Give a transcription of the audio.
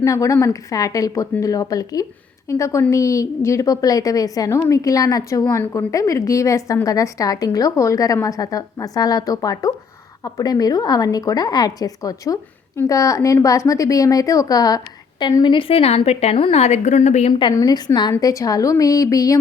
కూడా మనకి ఫ్యాట్ వెళ్ళిపోతుంది లోపలికి. ఇంకా కొన్ని జీడిపప్పులు అయితే వేసాను. మీకు ఇలా నచ్చవు అనుకుంటే మీరు గీ వేస్తాం కదా స్టార్టింగ్లో హోల్ గరం మసాలాతో పాటు, అప్పుడే మీరు అవన్నీ కూడా యాడ్ చేసుకోవచ్చు. ఇంకా నేను బాస్మతి బియ్యం అయితే ఒక 10 మినిట్సే నానబెట్టాను. నా దగ్గర ఉన్న బియ్యం 10 మినిట్స్ నానితే చాలు. మీ బియ్యం.